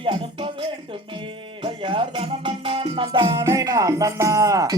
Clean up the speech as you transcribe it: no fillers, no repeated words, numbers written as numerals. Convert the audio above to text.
அனுப்ப வேண்டுமே. யார் தானே நான் நன்னா.